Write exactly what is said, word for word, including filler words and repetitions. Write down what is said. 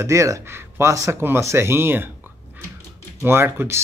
Faça com uma serrinha um arco de